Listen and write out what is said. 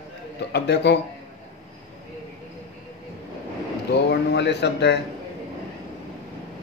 तो अब देखो दो वर्णों वाले शब्द है।